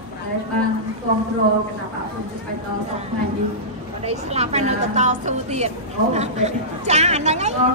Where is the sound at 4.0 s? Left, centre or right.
Right.